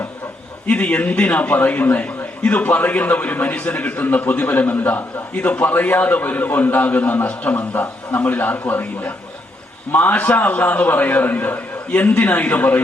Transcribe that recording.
ഇത് എന്തിനാ പറയുന്നേ? ഇത് പറയുന്ന ഒരു മനുഷ്യന് കിട്ടുന്ന പ്രതിഫലം എന്താ? ഇത് പറയാതെ വരുമ്പോ ഉണ്ടാകുന്ന നഷ്ടം എന്താ? നമ്മളിൽ ആർക്കും അറിയില്ല. മാഷാ അല്ലാന്ന് പറയാറുണ്ട്. എന്തിനാ ഇത് പറയുന്നത്?